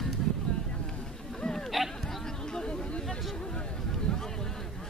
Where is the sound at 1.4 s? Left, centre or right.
Centre.